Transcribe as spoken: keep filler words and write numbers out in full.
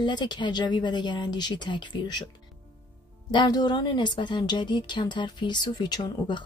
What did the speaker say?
علت کجروی و دگراندیشی تکفیر شد. در دوران نسبتاً جدید کمتر فیلسوفی چون او به.